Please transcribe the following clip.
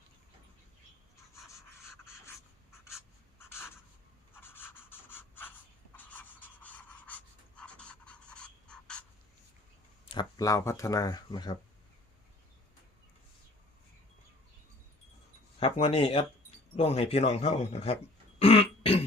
ครับลาวพัฒนานะครับ ครับงวดนี้แอดลงให้พี่น้องเฮานะครับ